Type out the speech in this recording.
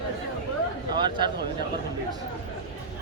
আবার চার্জ হয়, একবার খুলে।